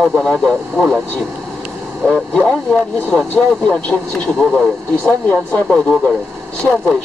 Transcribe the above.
的那个古兰经。第二年伊斯兰教变成70多个人，第三年300多个人，现在。